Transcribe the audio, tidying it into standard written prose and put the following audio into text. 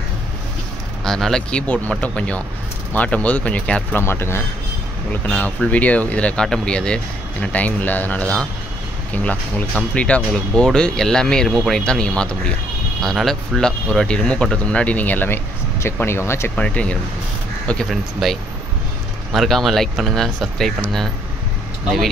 அதனால் கீபோர்டு மட்டும் கொஞ்சம் மாட்டும் போது கொஞ்சம் கேர்ஃபுல்லாக மாட்டுங்க. உங்களுக்கு நான் ஃபுல் வீடியோ இதில் காட்ட முடியாது, ஏன்னா டைம் இல்லை, அதனால தான். ஓகேங்களா? உங்களுக்கு கம்ப்ளீட்டாக உங்களுக்கு போர்டு எல்லாமே ரிமூவ் பண்ணிட்டு தான் நீங்கள் மாற்ற முடியும். அதனால் ஃபுல்லாக ஒரு வாட்டி ரிமூவ் பண்ணுறதுக்கு முன்னாடி நீங்கள் எல்லாமே செக் பண்ணிக்கோங்க. செக் பண்ணிவிட்டு நீங்கள் ரிமூவ் பண்ணுங்க. Okay friends, by. மறக்காமல் லைக் பண்ணுங்கள், சப்ஸ்கிரைப் பண்ணுங்கள். இந்த வீடியோ.